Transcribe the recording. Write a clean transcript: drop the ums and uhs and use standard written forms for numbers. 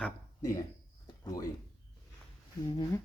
ครับ นี่ไง ดูเอง อืม